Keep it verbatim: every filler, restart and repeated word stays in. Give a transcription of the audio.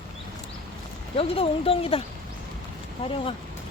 여기도 웅덩이다. 가령아.